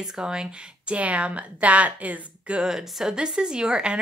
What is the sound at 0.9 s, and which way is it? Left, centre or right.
Speech, right.